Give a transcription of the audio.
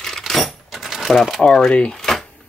But I've already